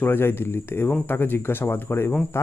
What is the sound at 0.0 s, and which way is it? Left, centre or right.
Speech, left.